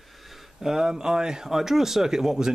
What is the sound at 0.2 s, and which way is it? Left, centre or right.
Speech, centre.